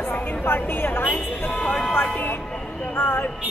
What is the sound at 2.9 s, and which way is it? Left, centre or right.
Speech, left.